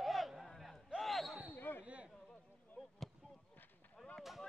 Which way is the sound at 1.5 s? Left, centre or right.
Left.